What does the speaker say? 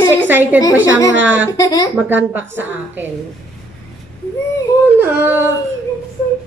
Excited pa siyang mag-unbox sa akin. Oh, nak.